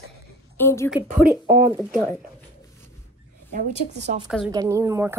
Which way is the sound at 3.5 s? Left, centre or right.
Centre.